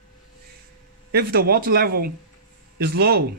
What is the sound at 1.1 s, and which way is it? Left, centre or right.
Speech, right.